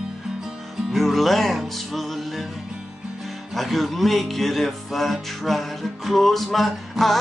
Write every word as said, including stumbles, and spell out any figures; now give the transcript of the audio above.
New lands for the living. I could make it if I tried to close my eyes.